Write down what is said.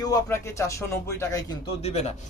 কেউ আপনাকে 490 টাকায় কিন্তু দিবে না।